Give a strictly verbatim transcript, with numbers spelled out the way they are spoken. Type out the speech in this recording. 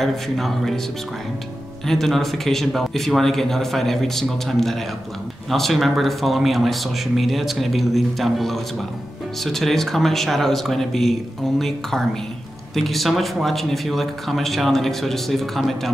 If you're not already subscribed. And hit the notification bell if you want to get notified every single time that I upload. And also remember to follow me on my social media. It's going to be linked down below as well. So today's comment shout out is going to be Only Carmi. Thank you so much for watching. If you would like a comment shout out on the next video, just leave a comment down.